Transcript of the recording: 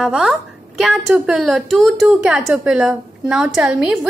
Have a caterpillar, two caterpillar. Now tell me